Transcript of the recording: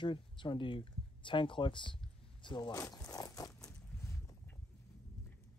So we're going to do 10 clicks to the left.